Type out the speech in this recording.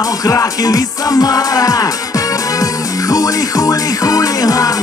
Краків і Самара. Хулі, хулі, хуліган.